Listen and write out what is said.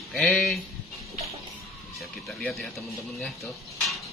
Oke, bisa kita lihat ya teman-teman ya tuh.